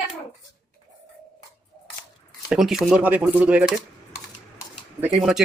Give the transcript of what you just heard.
দেখুন কি সুন্দরভাবে হলুদ হলুদ হয়ে গেছে, দেখেই মনে হচ্ছে।